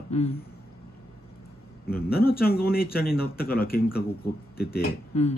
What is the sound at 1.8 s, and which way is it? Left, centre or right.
Speech, left.